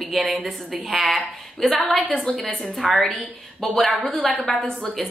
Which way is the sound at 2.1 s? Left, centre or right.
Centre.